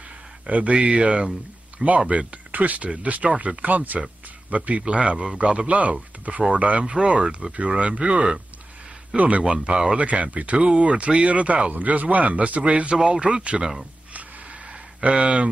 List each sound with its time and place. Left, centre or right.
0.5 s a man's voice: right
3.6 s speech: right
4.8 s a man's voice: right
5.7 s a man's voice: right
9.4 s a man's voice: right
9.9 s speech: right
12.9 s a man's voice: right
14.1 s a sound: right